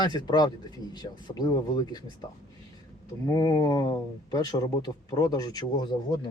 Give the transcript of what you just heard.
Справді дофігіща, особливо в великих містах. Тому першу роботу в продажу чого завгодно.